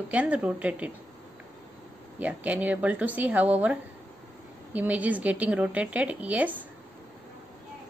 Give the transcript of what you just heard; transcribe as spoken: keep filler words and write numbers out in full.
You can rotate it. Yeah, can you able to see how our image is getting rotated? Yes.